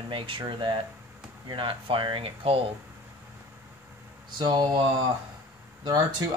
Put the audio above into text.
Make sure that you're not firing it cold. So there are two.